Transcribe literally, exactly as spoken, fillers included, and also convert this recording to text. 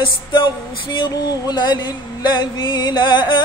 يستغفرون للذين.